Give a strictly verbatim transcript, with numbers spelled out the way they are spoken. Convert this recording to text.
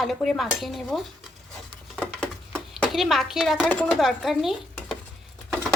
ভালো করে মাখিয়ে নেব। এখানে মাখিয়ে রাখার কোনো দরকার নেই।